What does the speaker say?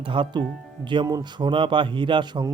ধাতু যেমন সোনা বা হীরা।